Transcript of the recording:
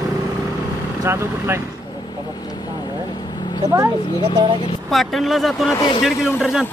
जाधव कुठला आहे? पाटणला जातो ना, ते 1-1.5 किलोमीटरच्या.